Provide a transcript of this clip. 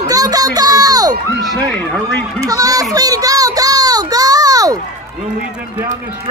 Go, go, go! Hussein, Harith Hussein. Come on, sweetie, go, go, go! Will lead them down the stretch.